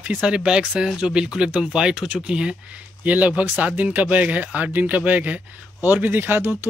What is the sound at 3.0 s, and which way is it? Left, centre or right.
Speech, right.